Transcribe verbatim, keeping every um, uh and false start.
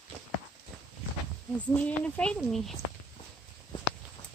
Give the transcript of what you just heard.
Isn't even afraid of me.